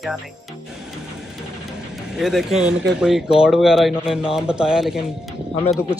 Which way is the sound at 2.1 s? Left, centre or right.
Centre.